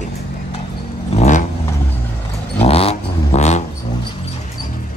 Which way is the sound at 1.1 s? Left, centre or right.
Left.